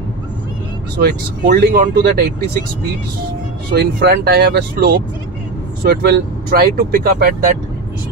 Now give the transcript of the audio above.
So it's holding on to that 86 speed. So in front I have a slope, so it will try to pick up at that.